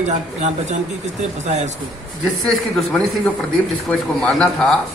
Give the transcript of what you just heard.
जान पहचान की, किसने फंसाया इसको? जिससे इसकी दुश्मनी थी, जो प्रदीप जिसको इसको मारना था,